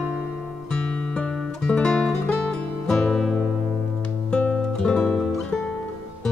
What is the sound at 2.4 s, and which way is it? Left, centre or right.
Music, centre.